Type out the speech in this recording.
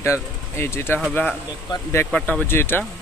এটার এই যেটা হবে ব্যাক পার্টটা হবে যে এটা।